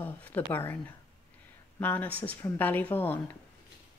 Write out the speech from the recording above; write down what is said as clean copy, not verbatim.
Of the Burren. Manus is from Ballyvaughan.